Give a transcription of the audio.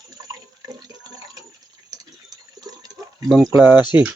Ibang klase.